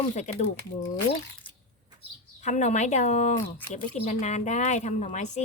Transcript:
ใส่กระดูกหมู ทำหน่อไม้ดอง เก็บไว้กินนานๆได้ทำหน่อไม้ซิ่ง